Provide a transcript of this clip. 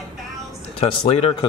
Test later, because